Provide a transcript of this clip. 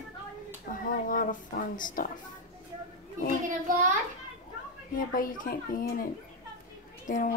A whole lot of fun stuff. You making a vlog? Yeah, but you can't be in it. They don't.